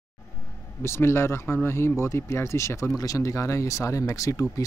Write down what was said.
बिस्मिल्लाहिर्रहमानिर्रहीम। बहुत ही प्यारी सी शेफन में कलेक्शन दिखा रहे हैं। ये सारे मैक्सी 2 पीस।